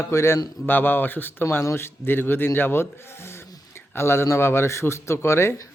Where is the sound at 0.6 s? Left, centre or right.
Left.